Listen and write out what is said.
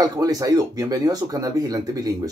¿Cómo les ha ido? Bienvenido a su canal Vigilante Bilingüe.